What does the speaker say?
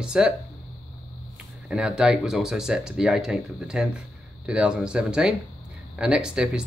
Set, and our date was also set to the 18th of the 10th, 2017. Our next step is